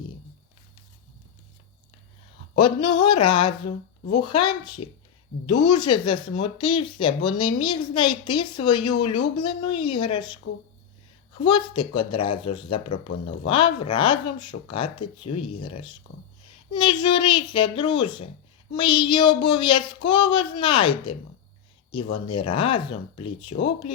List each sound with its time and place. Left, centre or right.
2.6 s a woman's voice: centre
11.4 s a woman's voice: centre
22.3 s a woman's voice: centre